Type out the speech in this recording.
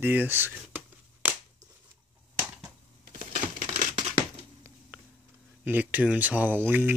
Disc. Nicktoons Halloween.